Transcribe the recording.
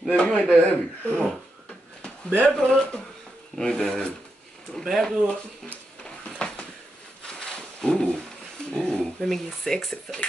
No, you ain't that heavy. Come on. Back up. You ain't that heavy. Back up. Ooh. Ooh. Let me get sexy for you.